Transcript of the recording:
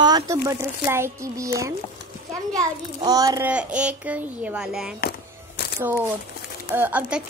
तो बटरफ्लाई की भी है और एक ये वाला है। तो अब तक।